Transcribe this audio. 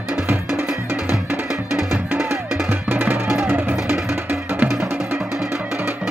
(no speech)